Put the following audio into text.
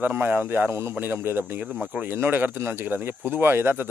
சாதாரணமாக வந்து யாரும் ஒன்றும் பண்ணிட முடியாது அப்படிங்கிறது மக்களோட என்னோட கருத்துன்னு நினச்சிக்கிறாங்க. பொதுவாக யதார்த்தத்தை.